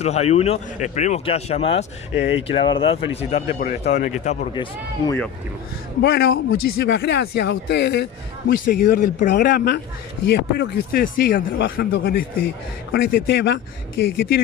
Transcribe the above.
Hay uno, esperemos que haya más y que la verdad felicitarte por el estado en el que estás porque es muy óptimo. Bueno, muchísimas gracias a ustedes, muy seguidor del programa y espero que ustedes sigan trabajando con este tema que tiene.